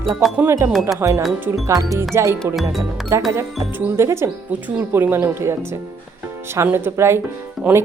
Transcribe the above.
কখনো এটা মোটা হয় না, আমি চুল কাটি যাই করি না কেন। দেখা যাক। আর চুল দেখেছেন প্রচুর পরিমাণে উঠে যাচ্ছে, সামনে তো প্রায় অনেক।